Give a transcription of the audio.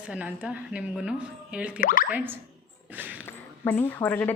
ಅಂತ ನಿಮಗೂ ಹೇಳ್ತೀನಿ ಫ್ರೆಂಡ್ಸ್. ಬನ್ನಿ ಹೊರಗಡೆ.